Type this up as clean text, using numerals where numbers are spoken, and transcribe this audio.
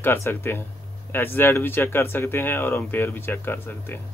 कर सकते हैं, HZ भी चेक कर सकते हैं और एम्पेयर भी चेक कर सकते हैं।